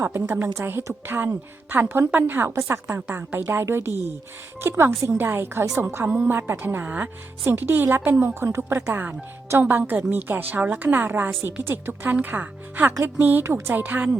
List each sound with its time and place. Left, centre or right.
0.0 s a woman's voice: right
13.4 s a woman's voice: right
13.7 s a woman's voice: right